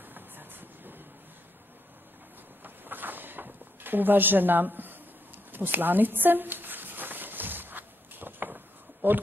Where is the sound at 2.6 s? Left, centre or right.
Right.